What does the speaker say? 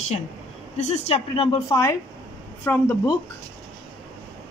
This is chapter number 5 from the book.